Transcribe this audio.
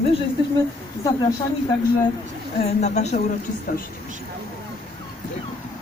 Że jesteśmy zapraszani także na Wasze uroczystości.